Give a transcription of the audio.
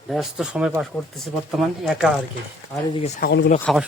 ব্যস্ত সময় পাস করতেছি বর্তমান একা আর কি। আর এদিকে ছাগলগুলো খাওয়া।